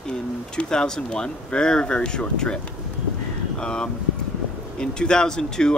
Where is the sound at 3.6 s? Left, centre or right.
Centre.